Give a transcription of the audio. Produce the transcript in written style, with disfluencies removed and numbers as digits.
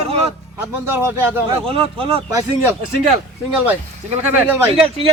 হাত বন্ধ হতে হাত। হলুদ হলুদ। ভাই, single. Single. Single ভাই। সিঙ্গেল খাবেন? সিঙ্গেল ভাই। সিঙ্গেল।